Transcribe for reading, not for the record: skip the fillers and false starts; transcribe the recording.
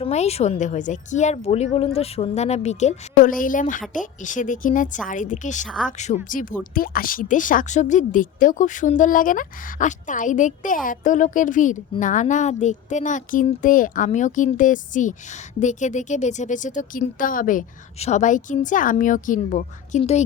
সময়ই সন্ধে হয়ে যায়। কি আর বলি বলুন তো, সন্ধ্যা না বিকেল। চলে এলাম হাটে, এসে দেখি না চারিদিকে শাক সবজি ভর্তি। আর শীতের শাক সবজি দেখতেও খুব সুন্দর লাগে না? আর তাই দেখতে এত লোকের ভিড়। না না, দেখতে না, কিনতে। আমিও কিনতে এসেছি। দেখে দেখে বেছে বেছে তো কিনতে হবে। সবাই কিনছে, আমিও কিনবো। কিন্তু এই।